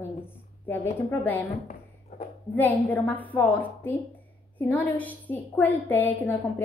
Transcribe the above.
Quindi se avete un problema, zenzero ma forti, se non riuscite, quel tè che noi compriamo.